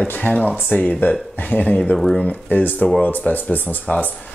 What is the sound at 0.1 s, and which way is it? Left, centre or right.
Speech, left.